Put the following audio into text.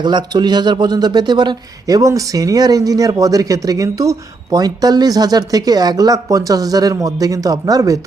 1,40,000 পর্যন্ত পেতে পারেন এবং সিনিয়র ইঞ্জিনিয়ার পদের ক্ষেত্রে কিন্তু 45,000 থেকে 1,50,000-এর মধ্যে কিন্তু আপনার বেতন।